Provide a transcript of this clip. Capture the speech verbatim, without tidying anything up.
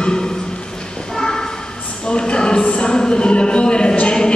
Sporca del sangue della povera gente.